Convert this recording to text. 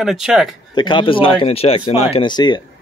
Gonna check. The cop is not going to check. They're not going to see it.